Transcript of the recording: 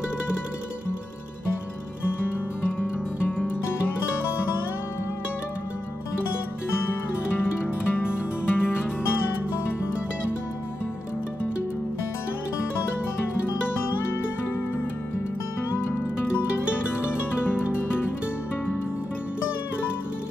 (no speech)